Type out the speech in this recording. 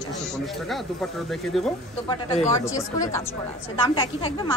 250 টাকা। দুপাট্টা দেখিয়ে দেবো। দোপাট্টাটা গর্জিয়াস করে কাজ করা আছে, দামটা একই থাকবে।